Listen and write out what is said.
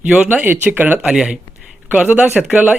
योजना ऐच्छिक करण्यात आली आहे. कर्जदार शेतकऱ्याला.